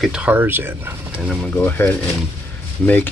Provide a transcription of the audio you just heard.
Guitarzan. And I'm gonna go ahead and make